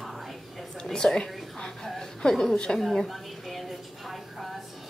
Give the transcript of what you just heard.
Sorry. Mummy bandage pie crust.